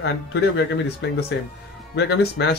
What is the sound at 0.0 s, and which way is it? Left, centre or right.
A man's voice, left.